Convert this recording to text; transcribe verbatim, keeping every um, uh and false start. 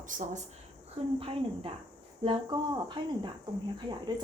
Swords ขึ้นไพ่หนึ่งดาบ แล้วก็ไพ่หนึ่งดาบตรงนี้ขยายด้วย